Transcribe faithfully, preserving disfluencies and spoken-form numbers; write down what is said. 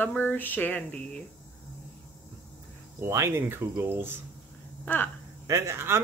Summer Shandy. Leinenkugels. Ah. And I'm